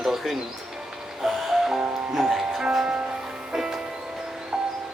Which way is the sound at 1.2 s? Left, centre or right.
Centre.